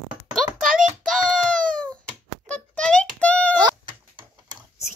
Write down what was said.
Kokoliko! Kokoliko!